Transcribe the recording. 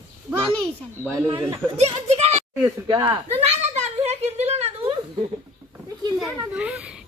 বানিয়েছেন। বাইরে গেছে। না না, দাবি হ্যাঁ, কিন দিল না দু, কিন দিল না দু।